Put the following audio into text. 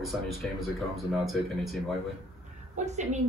Focus on each game as it comes and not take any team lightly. What does it mean?